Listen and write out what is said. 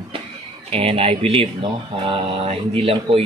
And I believe, no, hindi lang po.